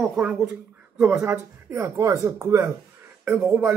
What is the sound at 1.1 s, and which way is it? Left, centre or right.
Speech, right.